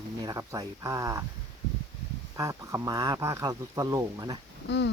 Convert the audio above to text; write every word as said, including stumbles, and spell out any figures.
นี่แหละครับ ใส่ผ้า ผ้าขาวม้าผ้าขาวสโลงอะนะ อืม